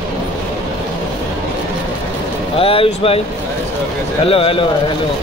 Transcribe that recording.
हाय आयुष भाई, hello hello hello.